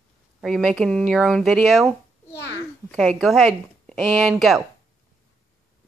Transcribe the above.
Are you making your own video? Yeah. Okay, go ahead and go.